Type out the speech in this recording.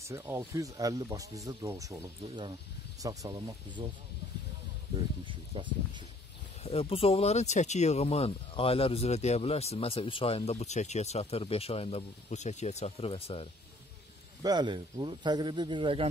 650 baş bizdə doğuş olubdur. Yəni sağ-salamat buzov böyütmüşük, bəsləmişik. Buzovların çəki yığımın aylar üzrə deyə bilərsiniz. Məsələn, 3 ayında bu çəkiyə çatır, 5 ayında bu çəkiyə çatır və s. Bəli, bu təqribi bir rəqəm.